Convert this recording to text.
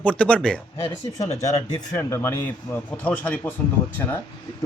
পরতে পারবে? হ্যাঁ, রিসেপশনে যারা ডিফারেন্ট, মানে কোথাও শাড়ি পছন্দ হচ্ছে না, একটু।